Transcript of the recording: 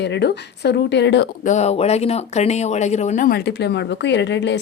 2. So root 2 ಒಳಗಿನ ಕರ್ಣೀಯ ಒಳಗಿರೋವನ್ನ multiply ಮಾಡಬೇಕು. ಎರಡೆರಡಲೆ.